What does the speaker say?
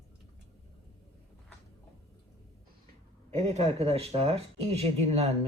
Evet arkadaşlar, iyice dinlenmiş.